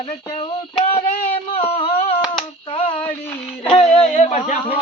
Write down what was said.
ચૌતરે મહાકાળી રે. એ, બધા થોડો.